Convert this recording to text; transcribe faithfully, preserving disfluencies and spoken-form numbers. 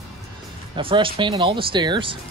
A fresh paint on all the stairs.